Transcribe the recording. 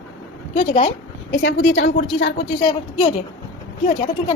কি হয়েছে গায়ে? এই শ্যাম্পু দিয়ে চান করছিস আর করছিস, কি হয়েছে? কি হয়েছে? এত চুলকানি?